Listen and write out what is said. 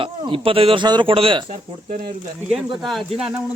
25 ವರ್ಷ ಆದ್ರೂ ಕೊಡದೆ. ಸರ್, ಕೊಡ್ತಾನೆ ಇರುದು. ಈಗೇನ್ ಗೊತ್ತಾ, ದಿನ ಅನ್ನ.